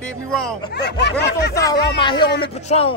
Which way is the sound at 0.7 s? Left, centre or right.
Left.